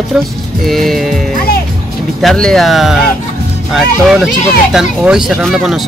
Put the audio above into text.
Invitarle a todos los chicos que están hoy cerrando con nosotros.